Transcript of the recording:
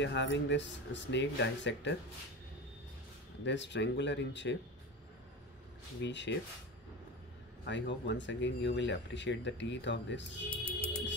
We are having this snake dissector. This triangular in shape, V shape. I hope once again you will appreciate the teeth of this.